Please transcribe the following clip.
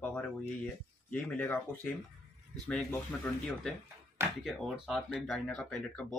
Power है वो यही है, यही मिलेगा आपको सेम। इसमें एक बॉक्स में 20 होते हैं, ठीक है। और साथ में एक डायना का पैलेट का बॉक्स।